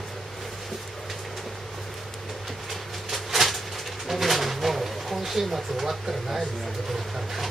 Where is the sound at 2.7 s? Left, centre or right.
Centre.